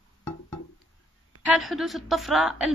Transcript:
حال حدوث الطفرة.